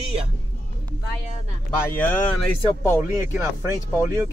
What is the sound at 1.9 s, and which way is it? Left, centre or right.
Speech, centre.